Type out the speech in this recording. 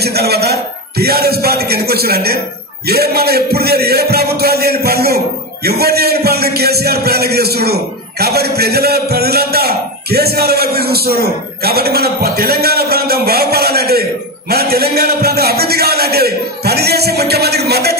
తర్వాత టీఆర్ఎస్ పార్టీకి ఎందుకు వచ్చిందంటే, మన ఎప్పుడు చేయని, ఏ ప్రభుత్వాలు చేయని పనులు, ఎవరు చేయని పనులు కేసీఆర్ ప్రజలకు చేస్తున్నాడు. కాబట్టి ప్రజలంతా కేసీఆర్ వైపు చూస్తున్నారు. కాబట్టి మన తెలంగాణ ప్రాంతం బాగుపడాలంటే, మన తెలంగాణ ప్రాంతం అభివృద్ధి కావాలంటే పనిచేసే ముఖ్యమంత్రికి మద్దతు.